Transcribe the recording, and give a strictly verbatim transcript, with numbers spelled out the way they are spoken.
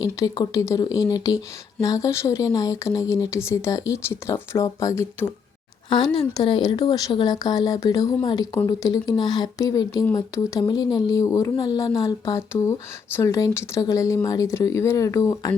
Entry ಕೊಟ್ಟಿದ್ದರು ಈ ನಟಿ. ನಾಗಶೌರ್ಯ ನಾಯಕನಾಗಿ ನಟಿಸಿದ್ದ ಈ ಚಿತ್ರ ಫ್ಲಾಪ್ ಆಗಿತ್ತು. ಆ ನಂತರ ಎರಡು ವರ್ಷಗಳ ಕಾಲ ಬಿಡುವು ಮಾಡಿಕೊಂಡು ತೆಲುಗಿನ ಹ್ಯಾಪಿ ವೆಡ್ಡಿಂಗ್ ಮತ್ತು ತಮಿಳಿನಲ್ಲಿ ಒರು ನಲ್ಲ ನಾಲ್ ಪಾತು ಸೊಲ್ರೇನ್ ಚಿತ್ರಗಳಲ್ಲಿ ಮಾಡಿದರು. ಇವೆರಡೂ.